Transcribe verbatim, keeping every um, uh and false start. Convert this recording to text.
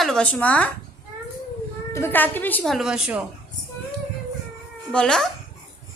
ভালোবাসো মা? তুমি কাকে বেশি ভালোবাসো বলো?